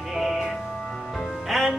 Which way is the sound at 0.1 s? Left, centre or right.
Centre.